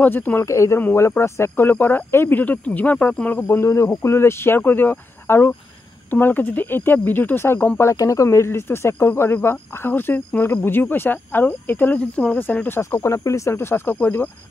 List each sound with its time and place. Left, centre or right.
0.0 s speech: left
0.5 s speech: left
3.4 s speech: left
7.9 s speech: left
12.6 s speech: left